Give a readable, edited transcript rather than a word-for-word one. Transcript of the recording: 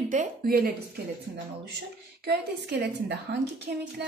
De üyeler iskeletinden oluşur. Gövde iskeletinde hangi kemikler